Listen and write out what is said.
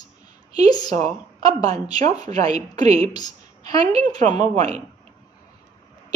He saw a bunch of ripe grapes hanging from a vine.